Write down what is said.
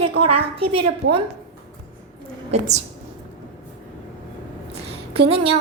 꺼라. TV를 본. 그치. 그는요.